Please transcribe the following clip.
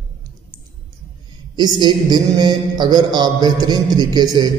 इस एक दिन में अगर आप बेहतरीन तरीके से।